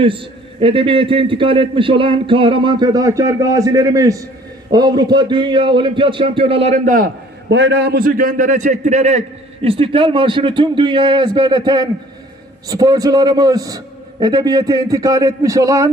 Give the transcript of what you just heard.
Edebiyete intikal etmiş olan kahraman fedakar gazilerimiz, Avrupa, Dünya, Olimpiyat şampiyonalarında bayrağımızı göndere çektirerek İstiklal Marşı'nı tüm dünyaya ezberleten sporcularımız, edebiyete intikal etmiş olan.